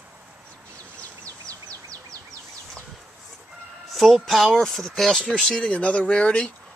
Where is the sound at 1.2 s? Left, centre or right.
Right.